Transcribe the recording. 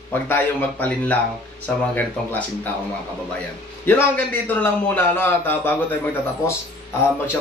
Huwag tayong magpalinlang sa mga ganitong klaseng tao, mga kababayan. Yun lang, hanggang dito na lang muna, ano, at bago tayo magtatapos, mag